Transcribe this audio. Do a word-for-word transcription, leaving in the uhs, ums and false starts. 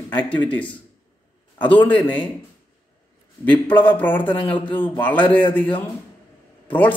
Activities. അതുകൊണ്ട് തന്നെ വിപ്ലവ പ്രവർത്തനങ്ങൾക്ക് വളരെയധികം പ്രോത്സാഹനം.